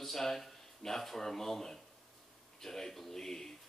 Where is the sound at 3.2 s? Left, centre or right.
Centre.